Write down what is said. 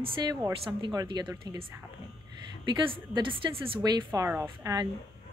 Or something or the other thing is happening, because the distance is way far off and.